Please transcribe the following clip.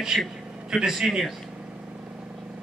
To the seniors.